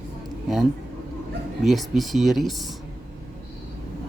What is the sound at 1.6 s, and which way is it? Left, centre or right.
Speech, centre.